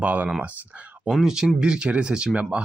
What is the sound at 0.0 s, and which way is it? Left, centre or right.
Speech, right.